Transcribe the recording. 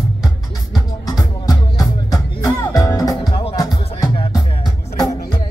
Di ruangan gua. Iya, tahu kan, gue sering kan, ya, gue sering nonton.